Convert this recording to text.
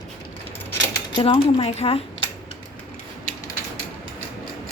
จะร้องทำไมคะ?